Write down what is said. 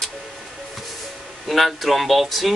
Un altro unboxing.